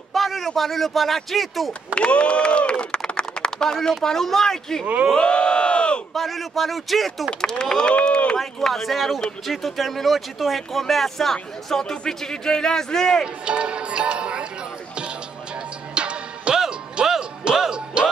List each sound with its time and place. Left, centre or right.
0.1 s speech: centre
2.0 s speech: left
3.1 s a sound: left
4.0 s speech: centre
5.1 s crowd: left
6.1 s speech: centre
7.2 s speech: left
7.7 s speech: left
8.4 s speech: centre
11.7 s speech: left
13.5 s music: right
15.9 s music: right